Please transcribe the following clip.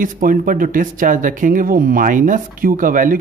इस पॉइंट पर जो टेस्ट चार्ज रखेंगे वो माइनस क्यू का वैल्यू।